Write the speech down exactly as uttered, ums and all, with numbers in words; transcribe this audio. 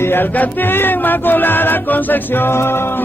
Al Castillo Inmaculada Concepción.